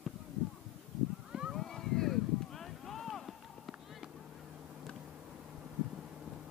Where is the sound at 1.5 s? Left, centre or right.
Centre.